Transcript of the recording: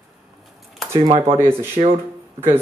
To my body as a shield, because